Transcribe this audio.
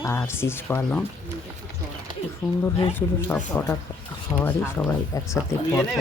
আর শীষ পালং। খুব সুন্দর হয়েছিল সব কটা খাবারই, সবাই একসাথে পরপর।